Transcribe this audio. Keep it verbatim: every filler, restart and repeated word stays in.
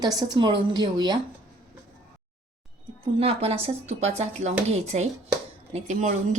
तसंच मळून घेऊया. पुन्हा आपण असंच तुपाचा हात लावून घ्यायचं आहे आणि ते मळून.